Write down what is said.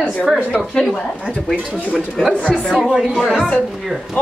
First, okay? I had to wait till she went to bed. Let's just see what he said here.